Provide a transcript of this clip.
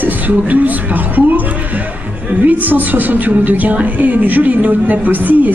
Sur 12 parcours, 860 euros de gain et une jolie note NEP aussi. Et